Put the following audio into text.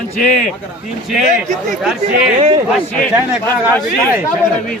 200, 300, 400, 500, 500, 20.